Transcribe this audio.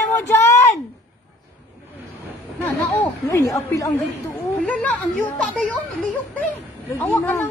Mo dyan! Na, oh. Ay, apil ang dito oh. Lala, ang yuta dayon, liyok day. Awa ka.